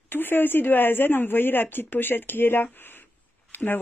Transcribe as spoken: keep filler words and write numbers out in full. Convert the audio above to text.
Tout fait aussi de A à Z, hein, vous voyez la petite pochette qui est là. Ben.